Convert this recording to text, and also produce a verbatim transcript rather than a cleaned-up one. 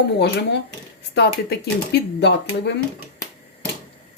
Можемо стати таким піддатливим.